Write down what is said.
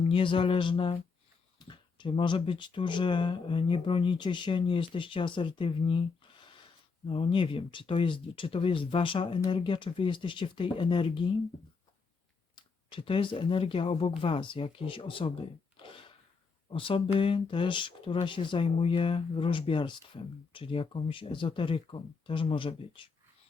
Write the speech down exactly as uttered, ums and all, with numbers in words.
Niezależne. Czy może być tu, że nie bronicie się, nie jesteście asertywni? No nie wiem, czy to jest, czy to jest wasza energia, czy wy jesteście w tej energii? Czy to jest energia obok was, jakiejś osoby? Osoby też, która się zajmuje wróżbiarstwem, czyli jakąś ezoteryką, też może być.